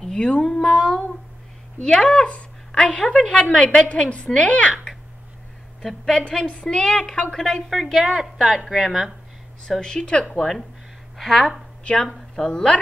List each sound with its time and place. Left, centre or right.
0.0 s a woman's voice: centre
5.8 s a woman's voice: centre
6.1 s a woman's voice: centre
7.7 s speech: centre
9.8 s a woman's voice: centre
11.8 s a woman's voice: centre